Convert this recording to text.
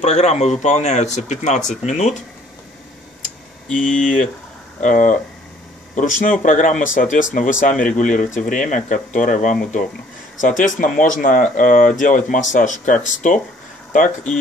Программы выполняются 15 минут, и ручные программы, соответственно, вы сами регулируете время, которое вам удобно. Соответственно, можно делать массаж как стоп, так и